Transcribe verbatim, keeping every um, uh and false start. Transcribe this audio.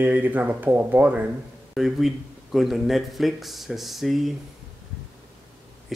It even have a power button. So if we go into Netflix, let's see.